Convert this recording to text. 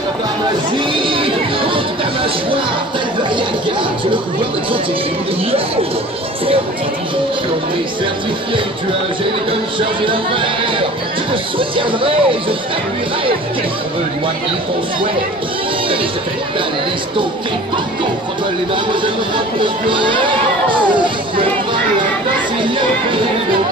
Pharmacie, ta mâchoire, tel Viagra, j'ai le pouvoir d'exorcisme. Certifié, tu as un génie comme chargé d'affaires. Je te soutiendrai, je t'appuierai. Qu'est-ce qu'on veut, dis-moi, quel est ton souhait? Je fais ta liste, ok, coco, frappe les mademoiselles me frappe le cœur. Me prends la.